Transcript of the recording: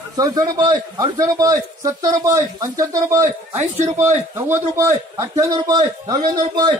67 रुपये, 68 रुपये, 70 रुपये, 75 रुपये, 80 रुपये, 90 रुपये, 98 रुपये, 99 रुपये.